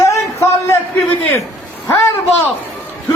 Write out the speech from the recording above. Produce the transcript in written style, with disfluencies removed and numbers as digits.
Kollektivinin hər vaxt.